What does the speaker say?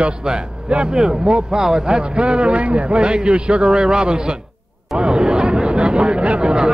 Just that. Champion. More power to Let's clear the ring, please. Thank you, Sugar Ray Robinson.